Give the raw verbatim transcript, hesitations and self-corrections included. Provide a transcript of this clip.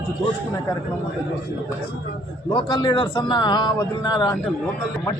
దోచుకునే కార్యక్రమం అంతా చేస్తున్న పరిస్థితి. లోకల్ లీడర్స్ అన్నా వదిలినారా అంటే లోకల్.